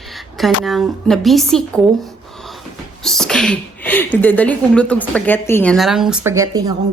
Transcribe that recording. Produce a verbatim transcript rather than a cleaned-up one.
Kanang nabisi ko. Kay nagdadali kong lutong spaghetti niya. Narang spaghetti nga akong.